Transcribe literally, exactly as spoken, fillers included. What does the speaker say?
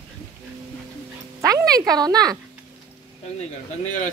तंग नहीं करो ना। तंग नहीं करो, तंग नहीं करो।